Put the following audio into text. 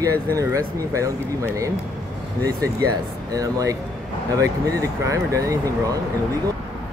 You guys gonna arrest me if I don't give you my name? And they said yes. And I'm like, have I committed a crime or done anything wrong and illegal?